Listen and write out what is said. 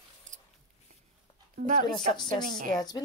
But we It's been a success. stopped doing it. Yeah, it's been.